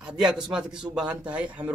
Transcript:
Haddii aad cosmetics u baahan tahay, Xamar.